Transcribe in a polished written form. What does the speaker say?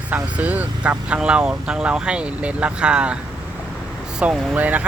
สั่งซื้อกับทางเราทางเราให้เรทราคา ส่งเลยนะครั